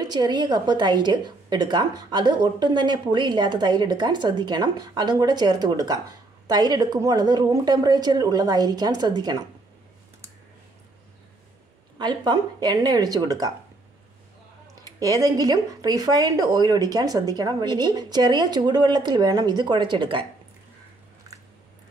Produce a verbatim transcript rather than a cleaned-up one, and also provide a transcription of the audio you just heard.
ഒരു ചെറിയ കപ്പ് തൈര് എടുക്കാം. അത് ഒട്ടും തന്നെ പുളിയില്ലാത്ത തൈരെടുക്കാൻ ശ്രദ്ധിക്കണം. അതും കൂടെ ചേർത്ത് കൊടുക്കാം. തൈരെടുക്കുമ്പോൾ അത് റൂം ടെമ്പറേച്ചറിൽ ഉള്ളതായിരിക്കാൻ ശ്രദ്ധിക്കണം. അല്പം എണ്ണ ഒഴിച്ചു കൊടുക്കാം. ഏതെങ്കിലും റിഫൈൻഡ് ഓയിൽ ഒഴിക്കാൻ ശ്രദ്ധിക്കണം. ഇനി ചെറിയ ചൂടുവെള്ളത്തിൽ വേണം ഇത് കുഴച്ചെടുക്കാൻ.